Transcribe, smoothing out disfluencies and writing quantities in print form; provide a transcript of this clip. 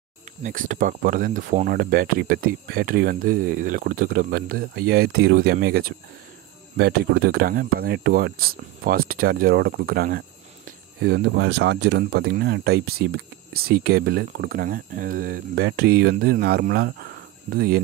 Next பார்க்க போகிறது இந்த ஃபோனோட பேட்ரி பற்றி. பேட்ரி வந்து இதில் கொடுத்துருக்குறது வந்து 5020 mAh battery கொடுத்துருக்குறாங்க. 18 வாட்ஸ் ஃபாஸ்ட் சார்ஜரோடு கொடுக்குறாங்க. இது வந்து சார்ஜர் வந்து பார்த்திங்கன்னா type C cable கொடுக்குறாங்க. இது பேட்ரி வந்து நார்மலாக வந்து.